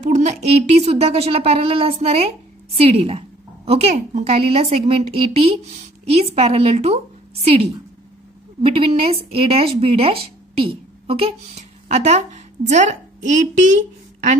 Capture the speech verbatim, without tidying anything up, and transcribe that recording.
पूर्ण A T सुद्धा कशाला पॅरलल असणार आहे? सी डीला. ओके, मग काय लिहिलं? Segment A T is parallel to C D, betweenness A dash B dash T. Okay, आता जर ए टी आणि